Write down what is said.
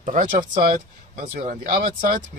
Bereitschaftszeit und das wäre dann die Arbeitszeit.